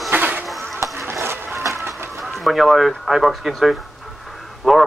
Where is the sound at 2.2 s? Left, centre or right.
Centre.